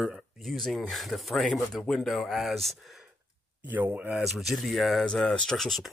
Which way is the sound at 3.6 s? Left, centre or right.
Right.